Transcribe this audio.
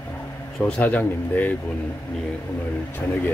조사장님 네 분이 오늘 저녁에.